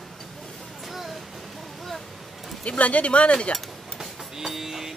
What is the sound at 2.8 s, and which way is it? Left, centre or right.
Speech, left.